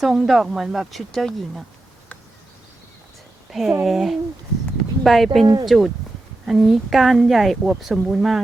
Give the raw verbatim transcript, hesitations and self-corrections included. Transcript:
ทรงดอกเหมือนแบบชุดเจ้าหญิงอะ แผ่ ใบเป็นจุด อันนี้ก้านใหญ่อวบสมบูรณ์มาก